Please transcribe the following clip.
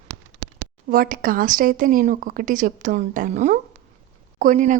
వాటి కాస్ట్ అయితే నేను ఒక్కొక్కటి చెప్తూ ఉంటాను. కొన్ని నాకు.